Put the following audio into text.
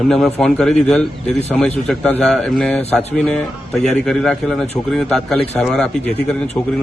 એમને અમે ફોન કરી દીધેલ, જેથી સમય સૂચકતા એમને સાચવીને તૈયારી કરી રાખેલ અને છોકરીને તાત્કાલિક સારવાર આપી, જેથી કરીને છોકરીનું.